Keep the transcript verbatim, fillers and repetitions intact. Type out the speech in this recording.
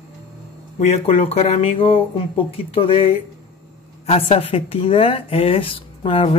Voy a colocar, amigo, un poquito de asafetida. Es una